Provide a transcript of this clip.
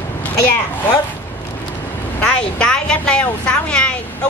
Bây giờ được. Đây, trái ghét leo 62 đúng.